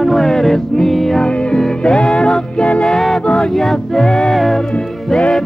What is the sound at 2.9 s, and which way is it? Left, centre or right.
Music, centre.